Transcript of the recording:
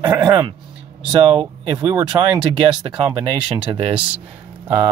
So if we were trying to guess the combination to this,